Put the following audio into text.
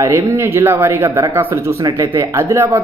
revenue జిల్లా వారీగా దరఖాస్తులు చూసినట్లయితే ఆదిలాబాద్